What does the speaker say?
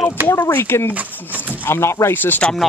Puerto Rican. I'm not racist. I'm not.